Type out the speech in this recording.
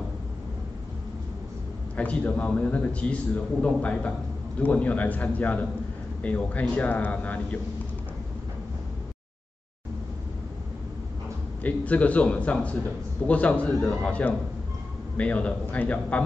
还记得吗？我们的那个即时的互动白板，如果你有来参加的，我看一下哪里有。这个是我们上次的，不过上次的好像没有了，我看一下版。